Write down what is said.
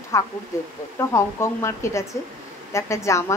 ঠাকুর দেখবো। একটা Hong Kong market আছে, একটা জামা।